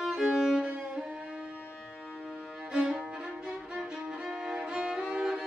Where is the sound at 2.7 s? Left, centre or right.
Centre.